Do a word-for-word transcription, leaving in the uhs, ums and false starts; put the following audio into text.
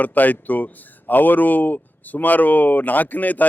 ಬರ್ತಾ ಇತ್ತು. ಅವರು ಸುಮಾರು ನಾಲ್ಕನೇ ತಾರೀಕು.